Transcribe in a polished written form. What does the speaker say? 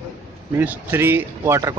Means 3 water.